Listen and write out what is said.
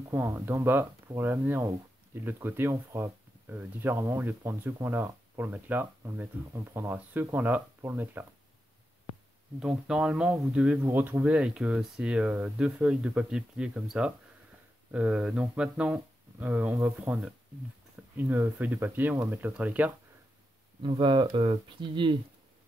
Coin d'en bas pour l'amener en haut. Et de l'autre côté, on fera différemment. Au lieu de prendre ce coin-là pour le mettre là, on prendra ce coin-là pour le mettre là. Donc normalement, vous devez vous retrouver avec ces deux feuilles de papier pliées comme ça. Donc maintenant, on va prendre une feuille de papier, on va mettre l'autre à l'écart. On va plier.